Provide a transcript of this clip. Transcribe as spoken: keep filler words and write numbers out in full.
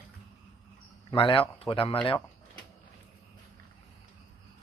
มาแล้ว ถั่วดำมาแล้ว